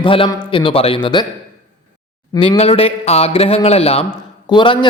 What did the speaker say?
ഫലം എന്ന് പറയുന്നത്. നിങ്ങളുടെ ആഗ്രഹങ്ങളെല്ലാം കുറഞ്ഞ